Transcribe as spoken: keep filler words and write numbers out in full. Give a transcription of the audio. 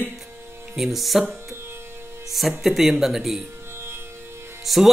ನೀನು ಸತ್ ಸತ್ಯತೆಯಿಂದ ನಡಿ. ಸುವ.